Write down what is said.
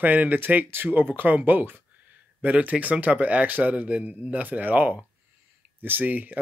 Planning to take to overcome both. Better take some type of action other than nothing at all. You see,